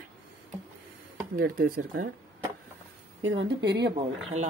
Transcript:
இங்கே எடுத்து வச்சுருக்கேன். இது வந்து பெரிய பவுல், நல்லா.